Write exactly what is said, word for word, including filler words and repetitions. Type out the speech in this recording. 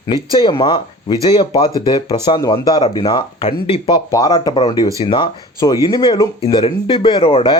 நிச்சயமாக விஜயை பார்த்துட்டு பிரசாந்த் வந்தார் அப்படின்னா கண்டிப்பாக பாராட்டப்பட வேண்டிய விஷயம்தான். ஸோ இனிமேலும் இந்த ரெண்டு பேரோட.